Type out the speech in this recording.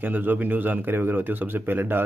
के अंदर जो भी न्यूज़ जानकारी वगैरह होती है वो सबसे पहले डाल।